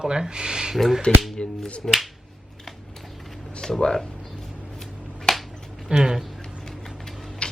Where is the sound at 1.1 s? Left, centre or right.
Left.